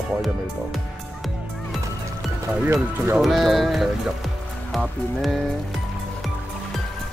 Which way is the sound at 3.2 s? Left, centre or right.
Centre.